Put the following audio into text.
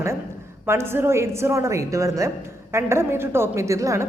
1080 ആണ് റേറ്റ് വരുന്നത്. 2.5 metre top മെറ്റീരിയലാണ്.